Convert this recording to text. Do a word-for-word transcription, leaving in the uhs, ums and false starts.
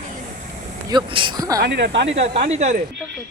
ஐயோ. தாண்டிட்டாரு, தாண்டிட்டாரு, தாண்டிட்டாரு.